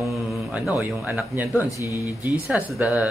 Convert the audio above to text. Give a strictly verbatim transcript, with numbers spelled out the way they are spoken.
ano, yung anak niya doon, si Jesus, the